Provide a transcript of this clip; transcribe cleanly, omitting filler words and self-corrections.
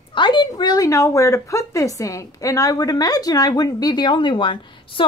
I didn't really know where to put this ink, and I would imagine I wouldn't be the only one. So